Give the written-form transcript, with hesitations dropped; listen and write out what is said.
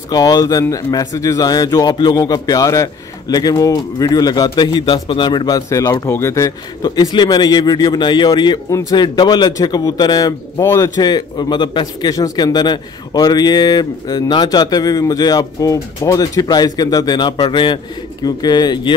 Calls and messages आए हैं जो आप लोगों का प्यार है, लेकिन वो वीडियो लगाते ही 10-15 मिनट बाद सेल आउट हो गए थे, तो इसलिए मैंने ये वीडियो बनाई है। और ये उनसे डबल अच्छे कबूतर हैं, बहुत अच्छे मतलब स्पेसिफिकेशंस के अंदर हैं, और ये ना चाहते हुए भी मुझे आपको बहुत अच्छी प्राइस के अंदर देना पड़ रहे हैं, क्योंकि ये।